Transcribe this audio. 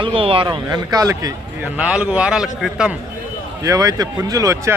నాలుగో వారం వెనకాలకి 4 వారాల క్రితం ఏవైతే పుంజులు వచ్చాయో.